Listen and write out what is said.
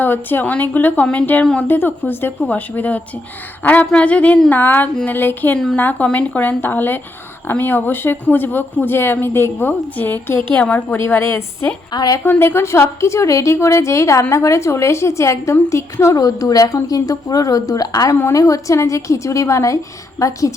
হচ্ছে অনেকগুলো কমেন্টের মধ্যে তো খুঁজতে খুব অসুবিধা হচ্ছে। আর আপনারা যদি না লেখেন, না কমেন্ট করেন, তাহলে আমি অবশ্যই খুঁজবো, খুঁজে আমি দেখব যে কে কে আমার পরিবারে এসছে। আর এখন দেখুন সব কিছু রেডি করে যেই রান্নাঘরে চলে এসেছে, একদম তীক্ষ্ণ রোদ্দুর, এখন কিন্তু পুরো রোদ্দুর। আর মনে হচ্ছে না যে খিচুড়ি বানাই বা খিচুড়ি।